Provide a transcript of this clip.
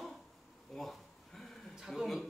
와. 자동.